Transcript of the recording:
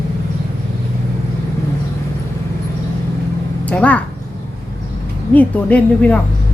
แต่ว่า มีตัวเด่นอยู่พี่น้อง